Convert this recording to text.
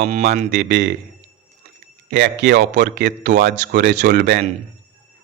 সম্মান দেবে। একে অপরকে তোয়াজ করে চলবেন।